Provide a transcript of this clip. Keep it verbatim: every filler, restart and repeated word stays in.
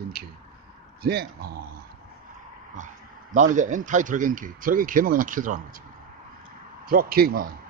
K. 이제 아, 아, 나는 이제 anti drug and gay. Drug and gay만 그냥 kill하는 거지. Drug gay 막.